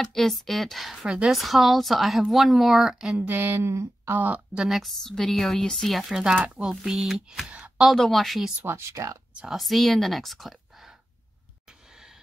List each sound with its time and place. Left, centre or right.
0.1 s speech: centre
1.0 s speech: centre
1.3 s speech: centre
3.2 s speech: right
3.6 s speech: right
4.6 s speech: centre
5.0 s a woman's voice: centre
6.3 s speech: right
6.7 s speech: centre
7.4 s a woman's voice: right
7.9 s speech: centre
8.6 s speech: right
9.5 s speech: centre